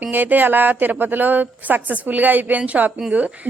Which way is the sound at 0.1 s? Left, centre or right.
Right.